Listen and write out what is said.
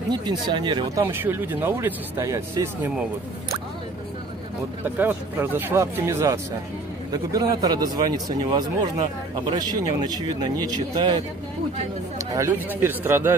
Одни пенсионеры, вот там еще люди на улице стоят, сесть не могут. Вот такая вот произошла оптимизация. До губернатора дозвониться невозможно, обращение он, очевидно, не читает. А люди теперь страдают.